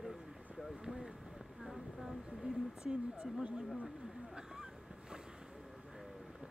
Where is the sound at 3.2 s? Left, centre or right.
Right.